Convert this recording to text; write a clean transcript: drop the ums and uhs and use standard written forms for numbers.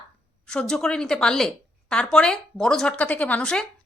সহ্য করে নিতে পারলে তারপরে বড় ঝটকা থেকে মানুষের।